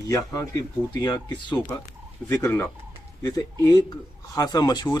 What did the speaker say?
यहाँ के भूतिया किस्सों का जिक्र ना हो। जैसे एक खासा मशहूर।